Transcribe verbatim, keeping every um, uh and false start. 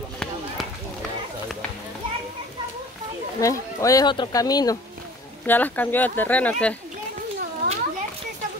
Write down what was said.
Hoy es otro camino. Ya las cambió de terreno que.